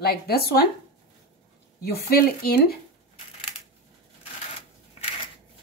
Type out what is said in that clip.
Like this one, you fill in.